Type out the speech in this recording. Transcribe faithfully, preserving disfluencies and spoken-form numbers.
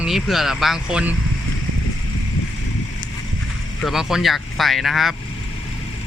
นี้เผื่อบางคน เผื่อบางคนอยากใส่นะครับ